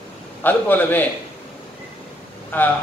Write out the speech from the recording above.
அது போலவே.